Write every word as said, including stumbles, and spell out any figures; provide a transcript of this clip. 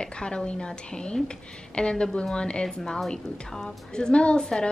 Catalina tank, and then the blue one is Malibu top. This is my little setup.